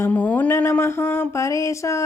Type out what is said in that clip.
నమో నమః పరేశ.